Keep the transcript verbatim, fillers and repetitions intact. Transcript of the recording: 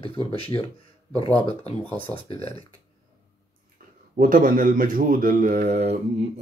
الدكتور بشير بالرابط المخصص بذلك. وطبعا المجهود.